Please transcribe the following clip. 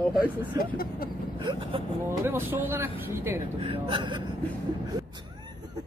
かわいそうすぎる。もう俺もしょうがなく引いたよね、扉を。